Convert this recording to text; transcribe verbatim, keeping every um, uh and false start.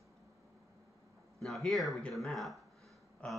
Now here we get a map.